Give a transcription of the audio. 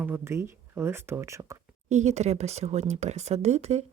Молодий листочок. Її треба сьогодні пересадити.